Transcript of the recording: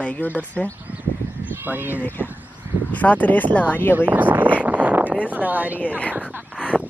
आएगी उधर से। और ये देखें साथ रेस लगा रही है भाई, उसके रेस लगा रही है।